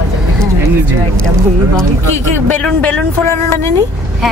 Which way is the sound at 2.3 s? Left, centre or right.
Left.